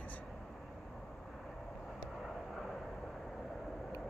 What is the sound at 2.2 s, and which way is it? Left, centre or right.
Vehicle, centre.